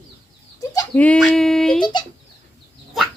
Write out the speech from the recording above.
เฮ้ย